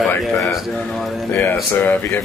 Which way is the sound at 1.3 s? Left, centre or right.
Left.